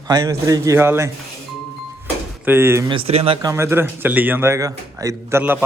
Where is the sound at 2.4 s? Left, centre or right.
Right.